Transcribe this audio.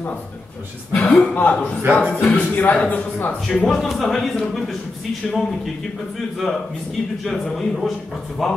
До 16. А, до 16. В міській раді до 16. Чи можна взагалі зробити, щоб всі чиновники, які працюють за міський бюджет, за мої гроші, працювали?